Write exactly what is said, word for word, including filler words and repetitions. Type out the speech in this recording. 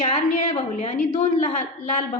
चार निळ्या बाहुल्या आणि दोन लहान लाल.